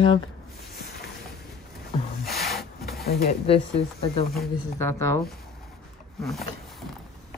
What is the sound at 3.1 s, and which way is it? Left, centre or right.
Speech, left.